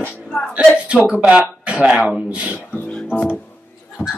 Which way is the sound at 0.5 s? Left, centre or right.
Right.